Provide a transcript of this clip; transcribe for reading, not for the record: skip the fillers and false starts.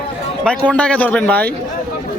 ভাই কোনটাকে ধরবেন ভাই?